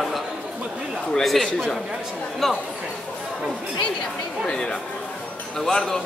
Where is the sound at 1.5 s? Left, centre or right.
Centre.